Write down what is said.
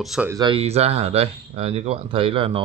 Một sợi dây da ở đây, như các bạn thấy là nó.